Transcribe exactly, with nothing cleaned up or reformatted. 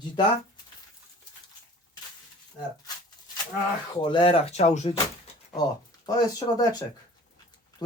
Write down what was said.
Dzita? A cholera, chciał żyć. O, to jest środeczek.